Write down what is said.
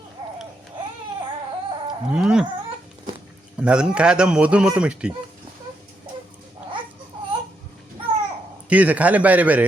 হুম, নাজমিন খায় দাম মধুর মতো মিষ্টি। কি হয়েছে? খাইলে বাইরে বাইরে।